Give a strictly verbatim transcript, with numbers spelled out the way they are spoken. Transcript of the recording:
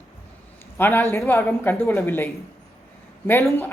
ஆனால் நிர்வாகம் கண்டுகொள்ளவில்லை. மேலும்.